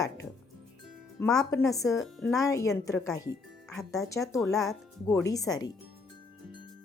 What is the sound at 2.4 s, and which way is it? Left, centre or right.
Speech, centre.